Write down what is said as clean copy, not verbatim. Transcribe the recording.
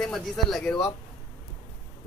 मर्जी सर लगे रहो आप।